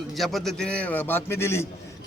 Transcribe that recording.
ज्या पद्धतीने बातमी दिली.